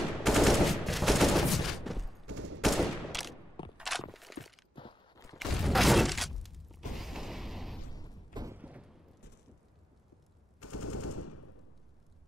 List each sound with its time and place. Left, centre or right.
0.2 s fusillade: centre
2.2 s fusillade: right
2.6 s fusillade: centre
3.7 s a sound: centre
4.7 s walk: centre
5.4 s shatter: centre
7.9 s a sound: centre
8.4 s a sound: centre
10.6 s machine gun: left